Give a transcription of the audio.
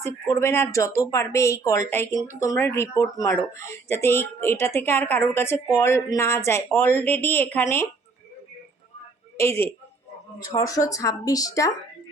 করবে না। আর যত পারবে এই কলটাই কিন্তু তোমরা রিপোর্ট মারো, যাতে এটা থেকে আর কারোর কাছে কল না যায়। অলরেডি এখানে এই যে 626টা।